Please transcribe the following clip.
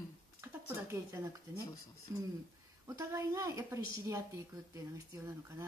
片っぽだけじゃなくてね。そうそうそう。お互いがやっぱり知り合っていくっていうのが必要なのかな。